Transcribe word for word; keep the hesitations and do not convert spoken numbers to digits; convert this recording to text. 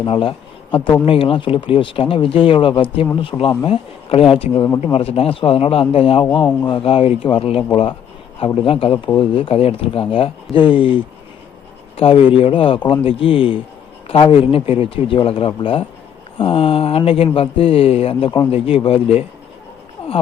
அதனால் மற்ற உண்மைகள்லாம் சொல்லி புரிய வச்சுட்டாங்க. விஜயோட பற்றி மட்டும் சொல்லாமல் கல்யாணம் ஆச்சுங்கிறத மட்டும் மறைச்சிட்டாங்க. ஸோ அதனால் அந்த ஞாபகம் அவங்க காவேரிக்கு வரல போல். அப்படி தான் கதை போகுது. கதையை எடுத்திருக்காங்க. விஜய் காவேரியோட குழந்தைக்கு காவேரின்னு பேர் வச்சு விஜய் வளர்க்குறாப்புல. அன்னைக்குன்னு பார்த்து அந்த குழந்தைக்கு பர்த்டே.